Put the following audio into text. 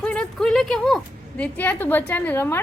કોઈ નથી ખુલે કે હું દિત્યા, તું બચ્ચાને રમાડ.